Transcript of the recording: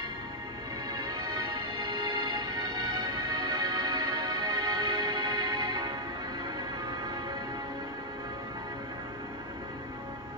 (no speech)